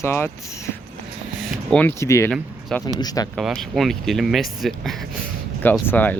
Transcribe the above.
Saat 12 diyelim. Zaten 3 dakika var. 12 diyelim. Messi Galatasaray.